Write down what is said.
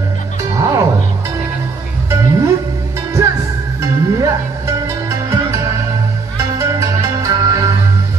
Wow. Yes. Iya.